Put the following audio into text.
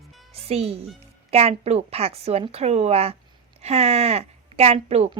4. การปลูกผักสวนครัว 5. การปลูก